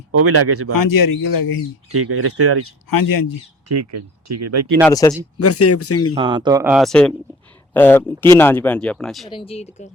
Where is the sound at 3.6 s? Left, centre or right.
Right.